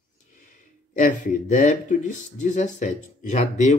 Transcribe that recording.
F, débito de 17. Já deu.